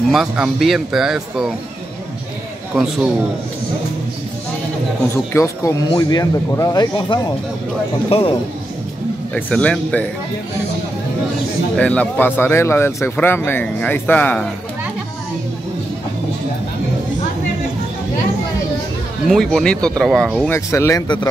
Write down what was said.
Más ambiente a esto con su kiosco muy bien decorado. Hey, ¿cómo estamos? Con todo. Excelente. En la pasarela del Cesframe, ahí está. Muy bonito trabajo, un excelente trabajo.